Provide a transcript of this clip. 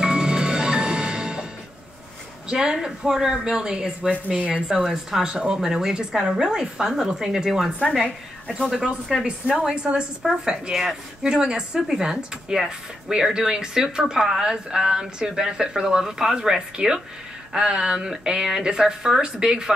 Jen Porter Milne is with me, and so is Tasha Oltman, and we've just got a really fun little thing to do on Sunday. I told the girls it's going to be snowing, so this is perfect. Yes. You're doing a soup event. Yes. We are doing Soup for Paws to benefit For the Love of Paws Rescue. And it's our first big